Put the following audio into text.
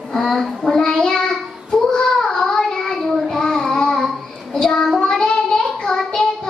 Mulaya puhona nuda, jomore dekhote.